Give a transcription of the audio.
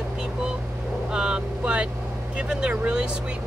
People, but given their really sweet